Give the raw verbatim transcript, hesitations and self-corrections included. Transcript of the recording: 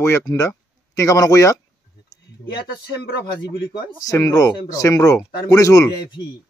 ইয়াক খুন্দা কেনেকা বনাব ইয়াক? ইয়াতে চেম্ব্ৰ ভাজি বুলি কয়। চেম্ব্ৰ, চেম্ব্ৰ কোনে ঝোল। গ্ৰেভি।